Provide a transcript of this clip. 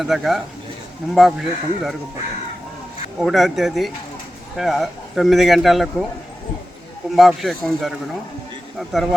మీదుగా కుంభాభిషేకం జరుగుతుంది. 1వ తేదీ 9 గంటలకు కుంభాభిషేకం జరుగును. తర్వాత.